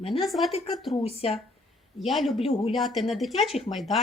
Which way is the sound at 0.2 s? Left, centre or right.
Centre.